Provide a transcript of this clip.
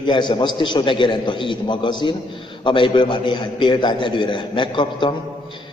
Jelzem azt is, hogy megjelent a Híd magazin, amelyből már néhány példányt előre megkaptam.